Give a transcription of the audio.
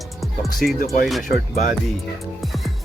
Tuxedo koi na short body.